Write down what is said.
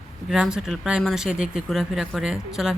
গ্রাম hotel প্রায় মানুষ এই দিক দিয়ে ঘোরাফেরা করে, চলাফেরা।